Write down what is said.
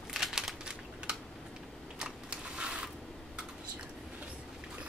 Shadows.